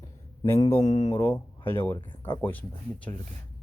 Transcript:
냉동으로 하려고 이렇게 깎고 있습니다. 밑을 이렇게.